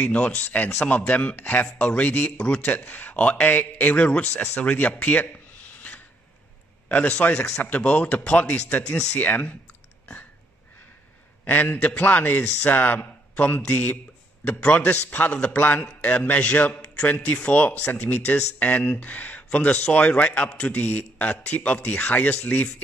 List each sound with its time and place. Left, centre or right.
0.0 s speech: left
5.0 s a sound: left
6.9 s speech: left
11.4 s speech: left
16.8 s a sound: centre
17.4 s speech: left